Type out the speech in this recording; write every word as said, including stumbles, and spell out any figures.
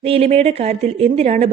നീലിമയുടെ കാര്യത്തിൽ എന്തിനാണ്?